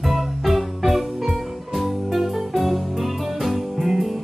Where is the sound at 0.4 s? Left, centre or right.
Centre.